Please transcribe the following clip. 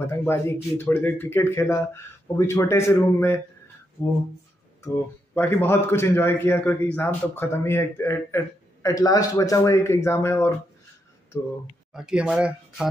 पतंगबाजी की, थोड़ी देर क्रिकेट खेला, वो भी छोटे से रूम में वो। तो बाकी बहुत कुछ एंजॉय किया क्योंकि एग्ज़ाम तो ख़त्म ही है, एट लास्ट बचा हुआ एक एग्ज़ाम है। और तो बाकी हमारा खाना।